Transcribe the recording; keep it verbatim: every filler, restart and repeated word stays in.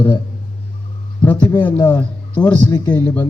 ಪ್ರತಿಭೆಯನ್ನ ತೋರಿಸ್ಲಿಕ್ಕೆ ಇಲ್ಲಿ ಬಂದ.